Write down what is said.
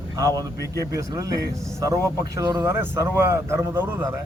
ಆ ಒಂದು PKPSಗಳಲ್ಲಿ ಸರ್ವ ಪಕ್ಷದವರು ಇದ್ದಾರೆ, ಸರ್ವ ಧರ್ಮದವರು ಇದ್ದಾರೆ.